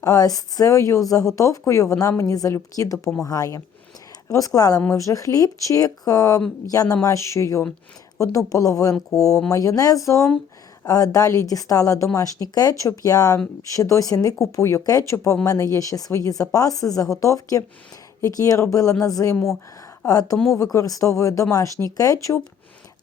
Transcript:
З цією заготовкою вона мені залюбки допомагає. Розклала ми вже хлібчик, я намащую одну половинку майонезом, далі дістала домашній кетчуп. Я ще досі не купую кетчуп, а в мене є ще свої запаси, заготовки, які я робила на зиму, тому використовую домашній кетчуп.